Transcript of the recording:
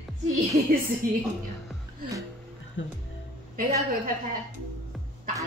黐線㗎！你睇下佢 pat pat 大。